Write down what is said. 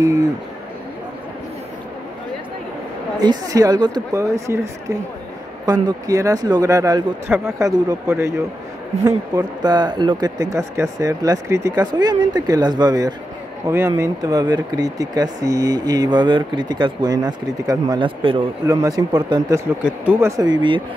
Y si algo te puedo decir es que cuando quieras lograr algo, trabaja duro por ello. No importa lo que tengas que hacer. Las críticas, obviamente que las va a haber. Obviamente va a haber críticas y va a haber críticas buenas, críticas malas, pero lo más importante es lo que tú vas a vivir.